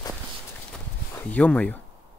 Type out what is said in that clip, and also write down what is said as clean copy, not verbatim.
Ё-моё.